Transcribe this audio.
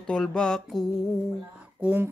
Tolbaku kung.